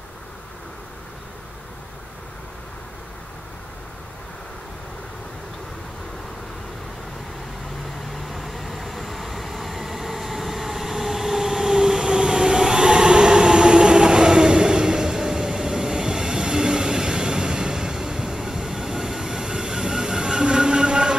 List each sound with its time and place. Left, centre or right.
8.1 s train: centre; by 21.2 s right